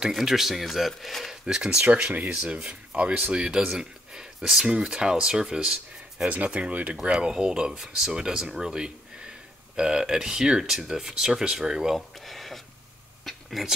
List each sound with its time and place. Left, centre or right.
0.0 s speech: centre
1.4 s speech: centre
1.9 s speech: right
6.2 s speech: right
7.0 s speech: centre
12.3 s a sound: centre